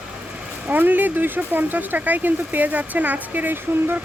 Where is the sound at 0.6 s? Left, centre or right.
Right.